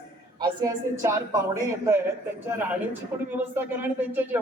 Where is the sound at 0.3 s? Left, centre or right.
Centre.